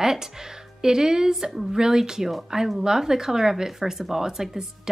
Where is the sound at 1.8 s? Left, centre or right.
Centre.